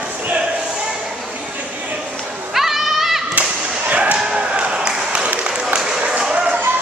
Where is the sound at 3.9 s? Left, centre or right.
Right.